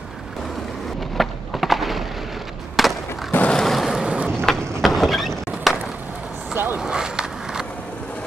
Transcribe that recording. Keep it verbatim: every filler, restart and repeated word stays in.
Cellular.